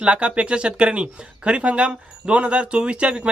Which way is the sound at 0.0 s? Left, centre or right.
Right.